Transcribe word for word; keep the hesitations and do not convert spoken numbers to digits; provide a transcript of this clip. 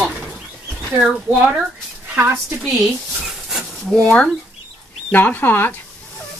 Their water has to be warm, not hot.